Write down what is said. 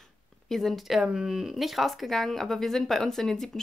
Wir sind nicht rausgegangen, aber wir sind bei uns in den 7.